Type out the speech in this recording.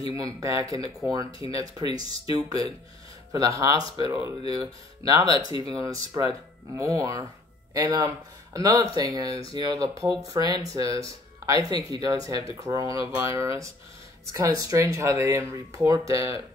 He went back into quarantine. That's pretty stupid for the hospital to do. Now that's even going to spread more. And another thing is, you know, the Pope Francis, I think he does have the coronavirus. It's kind of strange how they didn't report that.